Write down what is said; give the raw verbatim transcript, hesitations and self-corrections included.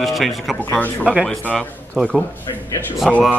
Just changed a couple cards for my Okay. playstyle. Totally cool. So uh,